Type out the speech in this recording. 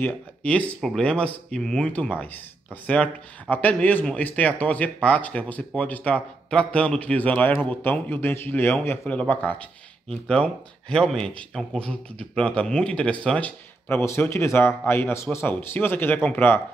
Esses problemas e muito mais, tá certo? Até mesmo a esteatose hepática você pode estar tratando utilizando a erva botão e o dente de leão e a folha do abacate. Então, realmente é um conjunto de planta muito interessante para você utilizar aí na sua saúde. Se você quiser comprar